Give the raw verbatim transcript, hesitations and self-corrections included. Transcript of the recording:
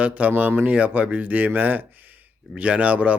Tamamını yapabildiğime Cenab-ı